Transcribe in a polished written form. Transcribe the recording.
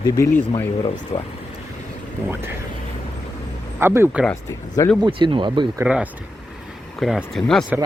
Дебілізма і воровства. От. Аби вкрасти. За любу ціну, аби вкрасти. Вкрасти. Насрать.